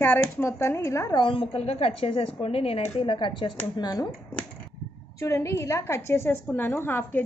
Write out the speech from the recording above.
Carrots మొత్తాన్ని ఇలా round ముక్కలుగా కట్ చేసేసుకోండి. నేనైతే ఇలా కట్ చేసుకుంటున్నాను. చూడండి, ఇలా కట్ చేసేసుకున్నాను. Half KG.